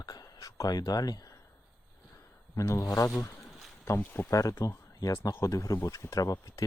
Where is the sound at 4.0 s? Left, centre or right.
Left.